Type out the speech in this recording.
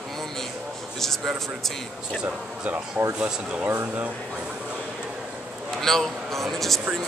On me, it's just better for the team. So is that a hard lesson to learn, though? No, it just pretty much.